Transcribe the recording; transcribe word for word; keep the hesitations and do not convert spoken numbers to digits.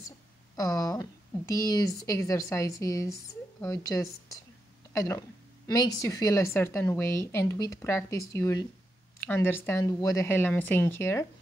Uh, these exercises uh, just, I don't know, makes you feel a certain way, and with practice you'll understand what the hell I'm saying here.